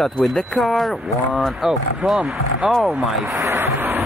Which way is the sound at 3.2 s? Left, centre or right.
Right.